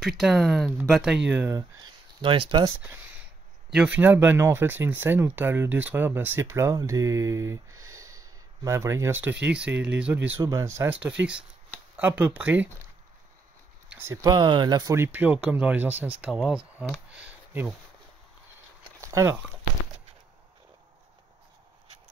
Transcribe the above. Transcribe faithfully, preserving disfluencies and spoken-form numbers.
Putain de bataille euh, dans l'espace. Et au final, bah non, en fait, c'est une scène où t'as le destroyer, bah c'est plat, les... Bah voilà, il reste fixe, et les autres vaisseaux, bah ça reste fixe à peu près. C'est pas la folie pure comme dans les anciens Star Wars, hein. Mais bon. Alors.